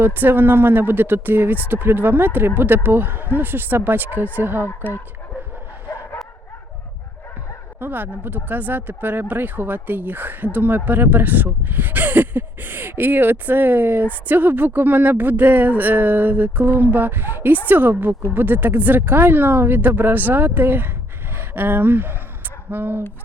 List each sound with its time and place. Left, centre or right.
0.0 s speech: right
4.6 s speech: left
7.8 s speech: right